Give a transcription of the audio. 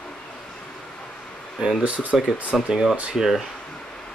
And this looks like it's something else here.